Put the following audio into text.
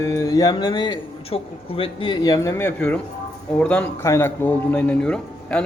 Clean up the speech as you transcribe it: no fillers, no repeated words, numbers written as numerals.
Yemleme çok kuvvetli yemleme yapıyorum. Oradan kaynaklı olduğuna inanıyorum. Yani.